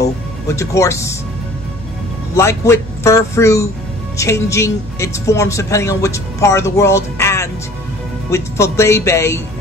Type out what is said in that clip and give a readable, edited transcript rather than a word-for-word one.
Which of course, like with Furfrou changing its forms depending on which part of the world, and with Flabebe